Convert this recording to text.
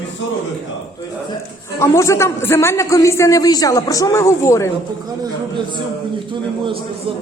40 гектар. А може, там земельна комісія не виїжджала? Про що ми говоримо? Поки не зроблять зйомку, ніхто не може сказати.